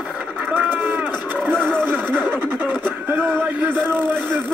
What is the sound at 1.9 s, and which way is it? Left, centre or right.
Snicker, right.